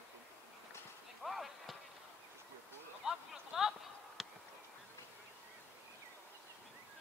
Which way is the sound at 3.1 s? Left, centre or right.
Centre.